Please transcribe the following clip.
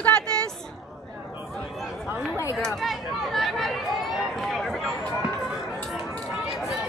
Got this. All the way, girl.